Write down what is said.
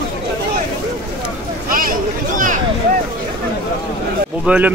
Bu bölüm.